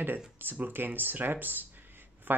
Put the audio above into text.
Ada 10 Cairns reps, 5.